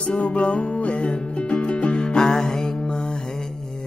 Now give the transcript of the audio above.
Blowing, I hang my head.